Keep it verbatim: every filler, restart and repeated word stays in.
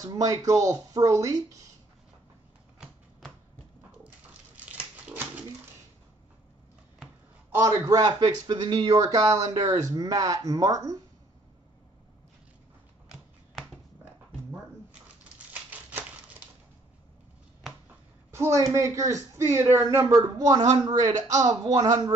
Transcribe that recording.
Michael Frolik. Frolik. Autographics for the New York Islanders, Matt Martin. Matt Martin. Playmakers Theater, numbered one hundred of one hundred.